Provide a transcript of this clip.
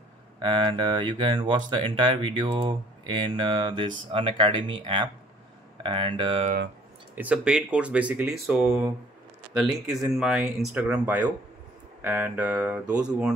And you can watch the entire video in this Unacademy app, and it's a paid course basically. So the link is in my Instagram bio, and those who want